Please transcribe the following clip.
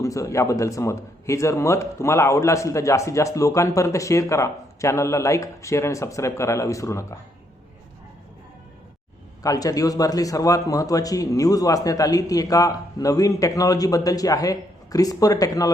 तुमचं याबद्दलचं मत? हे जर मत तुम्हाला आवडलं असेल तर जास्तीत जास्त लोकांपर्यंत शेअर करा. चॅनलला लाईक, शेअर आणि सबस्क्राईब करायला विसरू नका. कालच्या दिवसभरातली सर्वात महत्त्वाची न्यूज वाचण्यात आली, ती एका नवीन टेक्नॉलॉजीबद्दलची आहे, क्रिस्पर टेक्नॉलॉजी.